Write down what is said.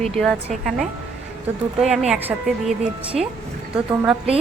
Video আছে এখানে, তো দুটোই আমি একসাথে দিয়ে দিচ্ছি। তো তোমরা প্লিজ।